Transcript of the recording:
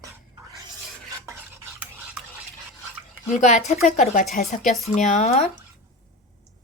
물과 찹쌀가루가 잘 섞였으면.